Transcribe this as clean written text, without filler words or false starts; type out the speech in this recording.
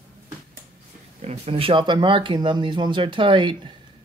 Gonna finish off by marking them. These ones are tight.